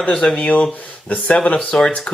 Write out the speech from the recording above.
Others of you, the Seven of Swords